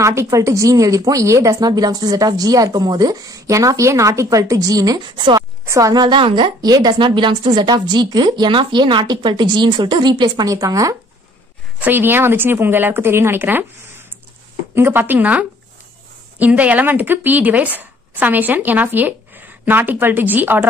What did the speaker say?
Not equal to gin எழுதிருப்போம். A does not belongs to set of G இருக்கும் போது n of A not equal to gin. So அதனால தான் அங்க A does not belongs to set of ஜிக்கு n of A not equal to ஜின்னு சொல்லிட்டு replace பண்ணிருக்காங்க. So இது ஏன் வந்துச்சுன்னு இப்போ உங்க எல்லாருக்கும் தெரியும்னு நினைக்கிறேன். இங்க பாத்தீங்கன்னா இந்த எலமெண்ட்டுக்கு P divides summation n of A not equal to G order.